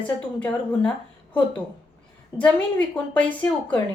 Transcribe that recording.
तुमच्यावर गुन्हा होतो. जमीन विकून पैसे उकळणे.